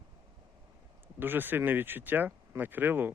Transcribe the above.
Дуже сильне відчуття накрило.